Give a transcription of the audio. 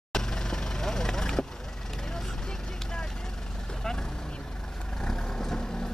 Efendim?